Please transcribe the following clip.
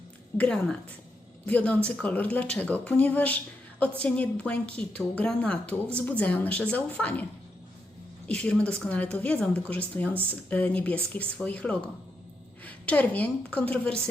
Granat. Wiodący kolor. Dlaczego? Ponieważ odcienie błękitu, granatu wzbudzają nasze zaufanie. I firmy doskonale to wiedzą, wykorzystując niebieski w swoich logo. Czerwień, kontrowersyjny.